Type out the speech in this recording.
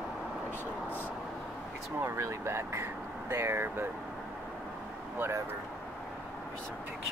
Actually, it's more really back there, but whatever. Here's some pictures.